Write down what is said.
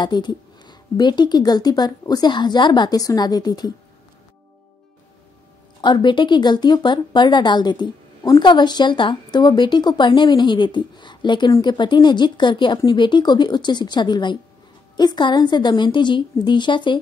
जाती थी। बेटी की गलती पर उसे हजार बातें सुना देती थी और बेटे की गलतियों पर पर्दा डाल देती। उनका वश चलता तो वह बेटी को पढ़ने भी नहीं देती, लेकिन उनके पति ने जिद करके अपनी बेटी को भी उच्च शिक्षा दिलवाई। इस कारण से दमयंती जी दिशा से।